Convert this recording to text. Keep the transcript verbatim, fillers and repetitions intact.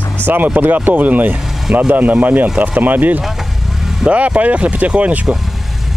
Самый подготовленный на данный момент автомобиль. Да, поехали потихонечку.